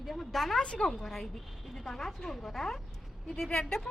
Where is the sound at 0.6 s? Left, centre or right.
Centre.